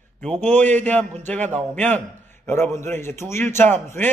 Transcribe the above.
요거에 대한 문제가 나오면 여러분들은 이제 두 1차 함수의